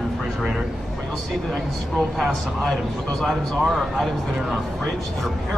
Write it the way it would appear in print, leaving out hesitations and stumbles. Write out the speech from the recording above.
Refrigerator, but you'll see that I can scroll past some items. What those items are are items that are in our fridge that are